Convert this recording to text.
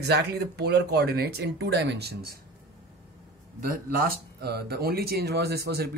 Exactly the polar coordinates in two dimensions. The only change was this was replaced.